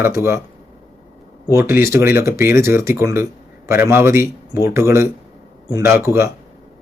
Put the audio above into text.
നടത്തുക, വോട്ട് ലിസ്റ്റുകളിലൊക്കെ പേര് ചേർത്തിക്കൊണ്ട് പരമാവധി വോട്ടുകൾ ഉണ്ടാക്കുക.